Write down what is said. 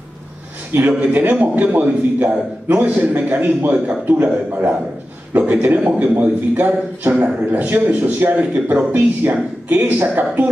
Y lo que tenemos que modificar no es el mecanismo de captura de palabras. Lo que tenemos que modificar son las relaciones sociales que propician que esa captura